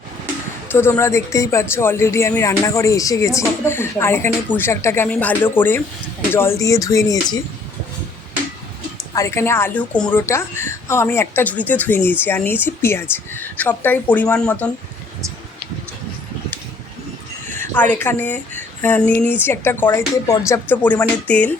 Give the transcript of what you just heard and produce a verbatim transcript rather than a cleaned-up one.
তো তোমরা দেখতেই পাচ্ছ অলরেডি আমি রান্নাঘরে এসে গেছি। আর এখানে পুঁই শাকটাকে আমি ভালো করে জল দিয়ে ধুয়ে নিয়েছি। আর এখানে আলু কুমড়োটা আমি একটা ঝুড়িতে ধুয়ে নিয়েছি, আর নিয়েছি পেঁয়াজ, সবটাই পরিমাণ মতন। আর এখানে নিয়ে নিয়েছি একটা কড়াইতে পর্যাপ্ত পরিমাণে তেল।